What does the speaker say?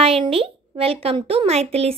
Hi అండి, welcome to Mythili.